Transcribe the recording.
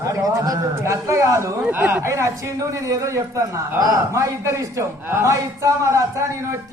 అట్లా కాదు, ఆయన వచ్చిండు, నేను ఏదో చెప్తున్నా. మా ఇద్దరి ఇష్టం, మా ఇచ్చా మా రచ్చ నేను.